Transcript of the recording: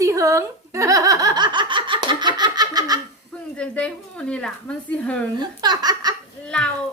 สิเหิง เพิ่งจะได้หู้นี่แหละมันสิเหิง เรา